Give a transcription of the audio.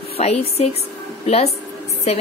5 6 plus 7।